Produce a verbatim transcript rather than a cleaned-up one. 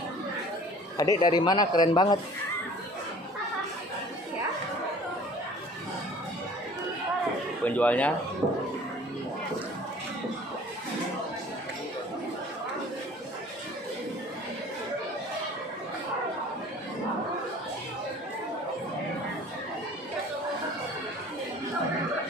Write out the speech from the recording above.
Adik dari mana? Keren banget. Ya. Penjualnya.